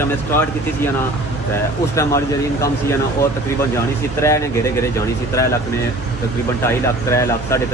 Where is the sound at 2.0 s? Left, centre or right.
Centre.